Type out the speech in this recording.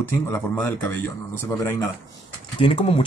O la forma del cabello, no se va a ver ahí nada. Tiene como mucho.